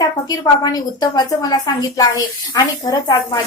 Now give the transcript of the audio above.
त्या फकीर बाबांनी उत्तमाचं मला सांगितलं आहे आणि खरंच आज माझ्या.